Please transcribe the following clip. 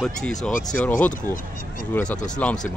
थी इस उहद से और उहद को हुज़ूर अलैहिस्सलाम से।